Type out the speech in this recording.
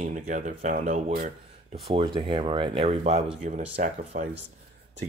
Together, found out where to forge the hammer at, and everybody was given a sacrifice to